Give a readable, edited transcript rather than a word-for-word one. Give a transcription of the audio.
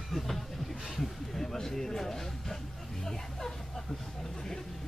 Iya.